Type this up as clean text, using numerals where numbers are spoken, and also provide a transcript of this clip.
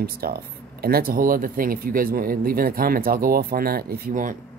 Stuff. And that's a whole other thing. If you guys want, leave in the comments, I'll go off on that if you want.